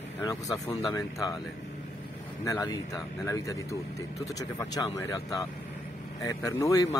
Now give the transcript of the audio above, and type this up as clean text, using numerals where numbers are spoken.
È una cosa fondamentale nella vita di tutti. Tutto ciò che facciamo in realtà è per noi, ma